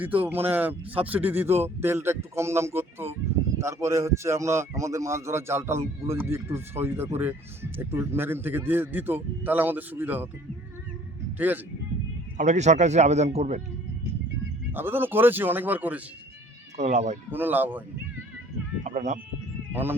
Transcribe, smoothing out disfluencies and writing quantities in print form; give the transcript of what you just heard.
দিত, মানে সাবসিডি দিত, তেলটা একটু কম দাম করতো। তারপরে হচ্ছে আমরা আমাদের মাছ ধরার জাল টালগুলো যদি একটু সহযোগিতা করে একটু মেরিন থেকে দিয়ে দিত, তাহলে আমাদের সুবিধা হতো। ঠিক আছে। আপনারা কি সরকারের কাছে আবেদন করবেন? আবেদন করেছি, অনেকবার করেছি। কোনো লাভ হয়নি? কোনো লাভ হয়নি। আপনার নাম? আমার নাম।